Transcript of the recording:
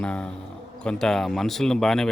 కొంత మనుషులను బాగానే.